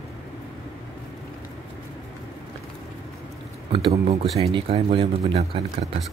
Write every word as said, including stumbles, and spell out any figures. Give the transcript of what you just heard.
Untuk membungkusnya ini kalian boleh menggunakan kertas.